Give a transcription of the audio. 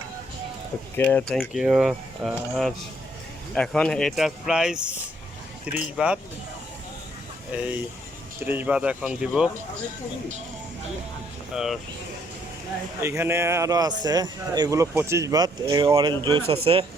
Okay, thank you. আর এখন এটার price 30 Baat. এই 30 বাত এখন দিব। আর এখানে আরও আছে, এগুলো 25 বাত। এই অরেঞ্জ জুস আছে।